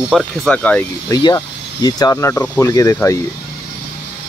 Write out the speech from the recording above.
ऊपर खिसक आएगी। भैया ये चार नट और खोल के दिखाइए।